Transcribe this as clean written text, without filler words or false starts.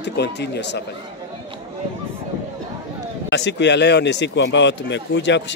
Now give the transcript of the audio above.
Continue suffering. Siku ya leo ni siku ambayo tumekuja.